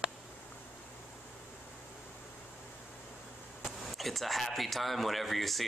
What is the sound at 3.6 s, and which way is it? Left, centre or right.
Speech, centre.